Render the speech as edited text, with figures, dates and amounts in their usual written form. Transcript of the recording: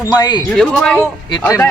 યુટ્યુબમાં. એટલે.